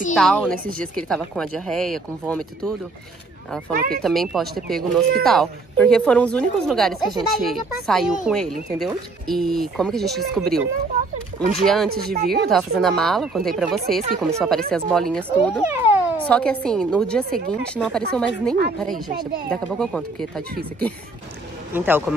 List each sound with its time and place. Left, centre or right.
0.1 s a woman's voice: centre
4.0 s a woman's voice: centre
11.9 s speech: right
12.3 s a woman's voice: centre
14.0 s speech: centre
14.7 s a woman's voice: centre
21.7 s a woman's voice: centre